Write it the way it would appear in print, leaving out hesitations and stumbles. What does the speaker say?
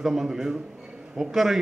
మంది లేరు. ఒక్కరు.